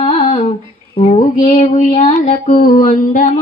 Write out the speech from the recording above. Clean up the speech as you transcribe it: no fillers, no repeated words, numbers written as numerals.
ఊగే ఉయ్యాలకు.